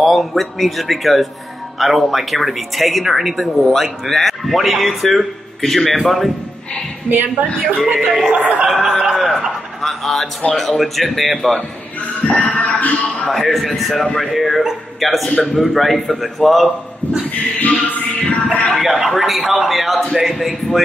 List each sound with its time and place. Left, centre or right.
0.0 s speech: centre
7.1 s a woman's voice: right
7.8 s music: centre
8.3 s speech: right
8.6 s music: centre
9.1 s a sound: centre
10.5 s speech: centre
12.3 s music: left
13.3 s a man's voice: centre
17.6 s music: left
18.2 s music: left
18.8 s speech: centre